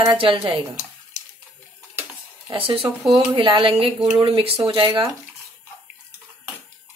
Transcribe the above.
सारा जल जाएगा। ऐसे इसको खूब हिला लेंगे, गुड़ उड़ मिक्स हो जाएगा।